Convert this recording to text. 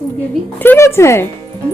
ঠিক আছে।